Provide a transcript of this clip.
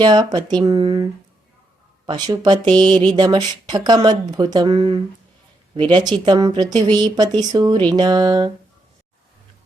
प्रजापतिम्। पशुपतेरिदमष्टकमद्भुतं विरचितं पृथिवीपतिसूरिणा।